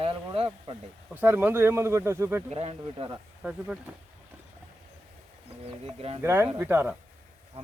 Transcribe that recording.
కాయలు కూడా పడ్డాయి. ఒకసారి మందు ఏ మందు కొట్టినావు చూపెట్టు. Grand Vitara. ఒకసారి చూపెట్టు. ఇది గ్రాండ్ గ్రాండ్ విటారా.